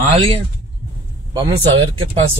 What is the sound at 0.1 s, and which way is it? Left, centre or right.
Speech, right.